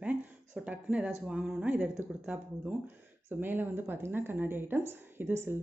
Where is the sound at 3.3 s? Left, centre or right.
Right.